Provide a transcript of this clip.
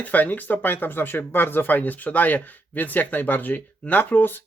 Phoenix to pamiętam, że nam się bardzo fajnie sprzedaje, więc jak najbardziej na plus.